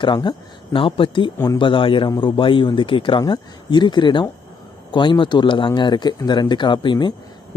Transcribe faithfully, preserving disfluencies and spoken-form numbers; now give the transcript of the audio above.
கேட்குறாங்க. நாற்பத்தி ஒன்பதாயிரம் ரூபாய் வந்து கேட்குறாங்க. இருக்கிற இடம் கோயம்புத்தூரில் தாங்க இருக்குது. இந்த ரெண்டு கலப்பையுமே.